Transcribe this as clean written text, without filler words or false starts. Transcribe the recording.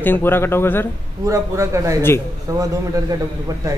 Think पूरा cut होगा sir? पूरा पूरा कट आएगा जी। 2.25 मीटर का दुपट्टा।